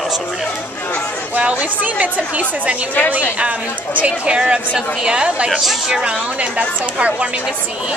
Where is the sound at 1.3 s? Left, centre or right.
Right.